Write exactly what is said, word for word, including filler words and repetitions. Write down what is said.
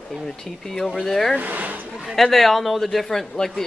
Even a teepee over there. And they all know the different, like the